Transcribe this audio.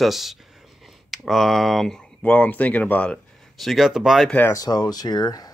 While I'm thinking about it. So you got the bypass hose here.